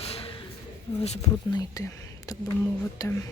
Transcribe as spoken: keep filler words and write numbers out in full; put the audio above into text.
забруднити, так би мовити.